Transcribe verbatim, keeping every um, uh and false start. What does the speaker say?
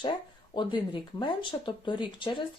Один рік менше, тобто рік через